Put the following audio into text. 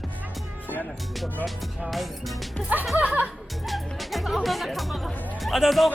Gerne. Von Nord Italien. Ah, da ist auch.